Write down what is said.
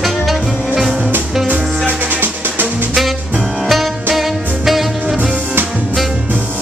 (no speech)